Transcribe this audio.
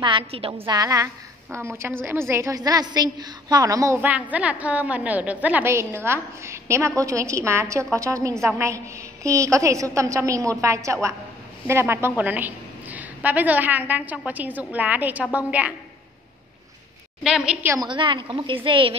Bán chỉ đồng giá là 150 một dề thôi, rất là xinh. Hoa của nó màu vàng rất là thơm và nở được rất là bền nữa. Nếu mà cô chú anh chị mà chưa có cho mình dòng này thì có thể sưu tầm cho mình một vài chậu ạ. Đây là mặt bông của nó này. Và bây giờ hàng đang trong quá trình rụng lá để cho bông đấy ạ. Đây là một ít kiều mỡ gà này, có một cái dề với.